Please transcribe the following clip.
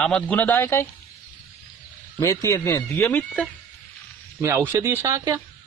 ඉතාමත් ගුණදායකයි. මේ තියෙන්නේ දියමිත්ත, මේ ඖෂධීය ශාකයක්.